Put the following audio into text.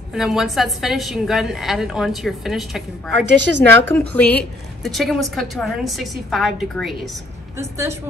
And then once that's finished, you can go ahead and add it onto your finished chicken breast. Our dish is now complete. The chicken was cooked to 165 degrees. This dish will